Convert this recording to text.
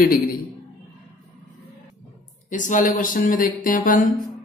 Degree. इस वाले question में देखते हैं अपन।